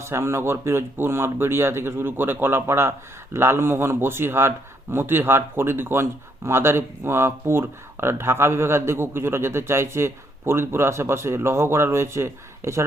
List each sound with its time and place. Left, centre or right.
0.0 s speech: right